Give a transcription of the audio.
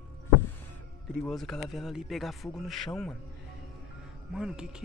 Perigoso aquela vela ali pegar fogo no chão, mano. Mano, o que que